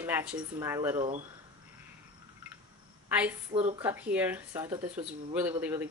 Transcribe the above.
It matches my little ice little cup here. So I thought this was really, really, really